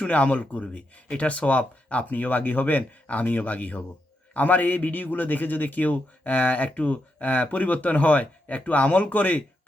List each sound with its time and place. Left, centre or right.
0.1 s a man's voice: left